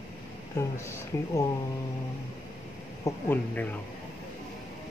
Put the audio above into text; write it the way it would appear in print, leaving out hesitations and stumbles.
Tan Sri Ong Hock Un dia bilang.